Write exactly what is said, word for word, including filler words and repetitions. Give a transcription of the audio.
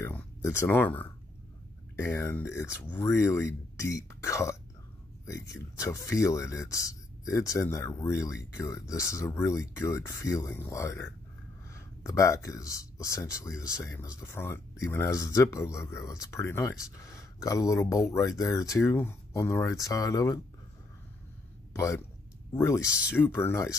It's an armor, and it's really deep cut. Like, to feel it, it's it's in there really good. This is a really good feeling lighter. The back is essentially the same as the front, even has the Zippo logo. That's pretty nice. Got a little bolt right there too on the right side of it, but really super nice.